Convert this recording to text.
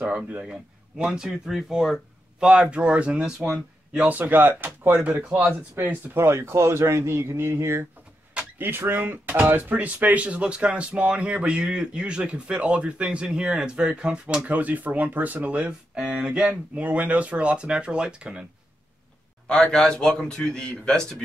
Sorry, I'll do that again. 1, 2, 3, 4, 5 drawers in this one. You also got quite a bit of closet space to put all your clothes or anything you can need here. Each room is pretty spacious. It looks kind of small in here, but you usually can fit all of your things in here, and it's very comfortable and cozy for one person to live. And again, more windows for lots of natural light to come in. All right, guys, welcome to the vestibule.